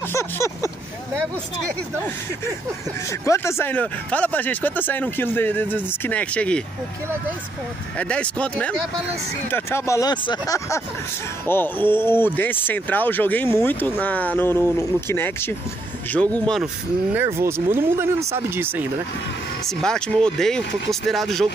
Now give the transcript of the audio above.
Leva os três, não. Quanto tá saindo? Fala pra gente, quanto tá saindo um quilo dos Kinect aqui? O quilo é 10 conto. É 10 conto mesmo? Tem até a balancinha. Tá até a balança. Ó, o Dance Central, joguei muito no Kinect. Jogo, mano, nervoso. O mundo ainda não sabe disso ainda, né? Esse Batman eu odeio, foi considerado o jogo